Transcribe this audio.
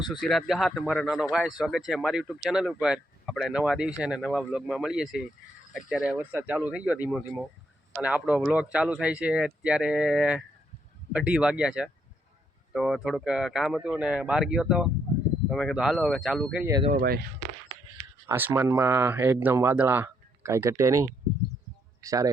છું સિરાજ ગહા, તમારો નાનો ભાઈ. સ્વાગત છે મારી યુટ્યુબ ચેનલ ઉપર. આપણે નવા દિવસે અને નવા વ્લોગમાં મળીએ છીએ. અત્યારે વરસાદ ચાલુ થઈ ગયો ધીમો ધીમો અને આપણો વ્લોગ ચાલુ થાય છે. અત્યારે 2:30 વાગ્યા છે. તો થોડુંક કામ હતું ને બહાર ગયો હતો, તો મેં કીધું હાલો હવે ચાલુ કરીએ. જો ભાઈ, આસમાનમાં એકદમ વાદળા, કાંઈ ઘટે નહીં સારે.